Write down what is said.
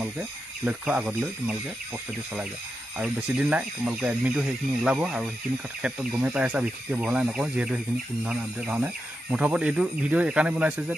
তোমালোকে লক্ষ্য আগত লৈ তোমালোকে প্ৰস্তুতি চলাই যোৱা। আৰু বেছি দিন নাই, তোমালোকে এডমিটো সেইখিনি ওলাব আৰু সেইখিনি ক্ষেত্ৰত গমেই পাই আছা, বিশেষকৈ বহলাই নকওঁ, যিহেতু সেইখিনি কোনো ধৰণৰ আপডেট হোৱা নাই। মুঠৰ ওপৰত এইটো ভিডিঅ' এইকাৰণে বনাইছোঁ যে।